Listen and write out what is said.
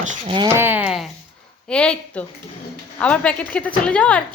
হ্যাঁ এই তো, আবার প্যাকেট খেতে চলে যাও আর।